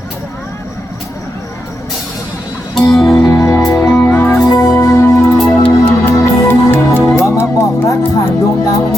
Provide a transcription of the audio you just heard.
เรามาบอกรักผ่านดวงดาวกัน